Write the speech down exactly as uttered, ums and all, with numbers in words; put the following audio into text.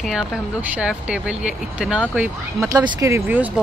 यहाँ पे हम लोग शेफ टेबल, ये इतना कोई मतलब इसके रिव्यूज़।